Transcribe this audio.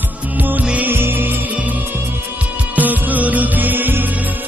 মনে তখন কি?